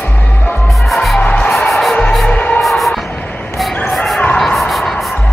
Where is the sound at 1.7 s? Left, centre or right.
Centre.